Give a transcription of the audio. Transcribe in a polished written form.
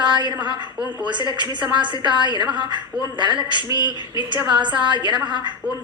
నమః. ఓం కోశలక్ష్మి సమాశ్రితాయ నమః. ఓం ధనలక్ష్మీ నిత్యవాసాయ నమః. ఓం.